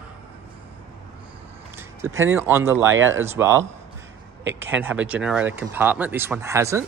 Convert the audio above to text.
Depending on the layout as well, it can have a generator compartment. This one hasn't.